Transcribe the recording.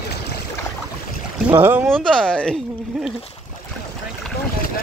Vamos daí.